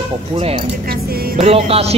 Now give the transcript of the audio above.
Populer. Berlokasi.